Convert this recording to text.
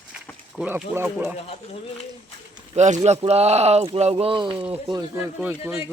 কুড়াও কুড়াও কুড়াও, কুড়াও কুড়াও কুড়াও গো, কই কই কই কই।